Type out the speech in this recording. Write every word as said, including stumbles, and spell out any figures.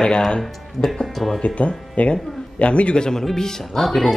Ya kan? Deket rumah kita, ya kan? Ya Ami juga sama Nugi bisa lah ke rumah.